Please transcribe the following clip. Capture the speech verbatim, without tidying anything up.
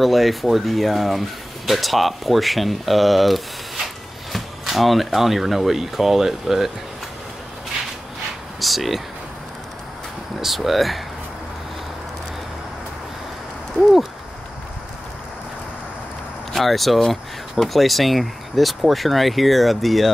Overlay for the um, the top portion of, I don't, I don't even know what you call it, but let's see, this way. Ooh. All right, so we're placing this portion right here of the uh,